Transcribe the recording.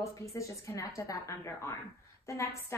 Both pieces just connect at that underarm. The next step.